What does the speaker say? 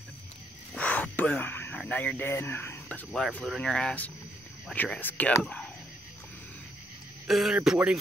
Boom. Alright, now you're dead. Put some lighter fluid on your ass. Watch your ass go. Reporting.